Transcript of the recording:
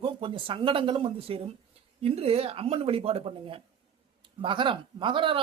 கொஞ்சம் சங்கடங்களும் வந்து சேரும். இன்று அம்மன் வழிபாடு பண்ணுங்க. மகர.